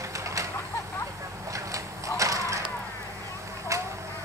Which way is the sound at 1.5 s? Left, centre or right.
Right.